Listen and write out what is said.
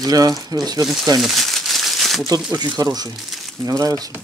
Для велосипедных камер. Вот он очень хороший. Мне нравится.